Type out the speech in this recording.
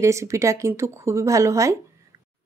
রেসিপিটা কিন্তু খুবই ভালো হয়।